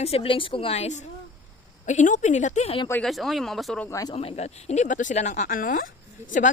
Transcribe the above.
Yung siblings ko, guys. Ay, inupin nila, te. Ayan pa, guys. Oh, yung mga basura, guys. Oh my God. Hindi ba to sila ng ano? Sabagay.